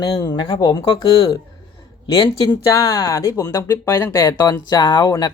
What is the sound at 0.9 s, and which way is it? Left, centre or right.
Speech, left.